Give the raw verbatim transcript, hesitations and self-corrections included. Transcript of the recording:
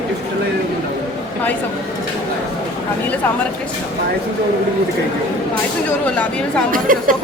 ഇഷ്ടമുള്ള ഏതെങ്കിലും? പായസം, അവിയൽ, സാമ്പാറൊക്കെ ഇഷ്ടം. പായസം ചോറും കൂടി കൂട്ടി കഴിക്കും. പായസം ചോറുമല്ല, അവിയൽ, സാമ്പാർ, രസമൊക്കെ.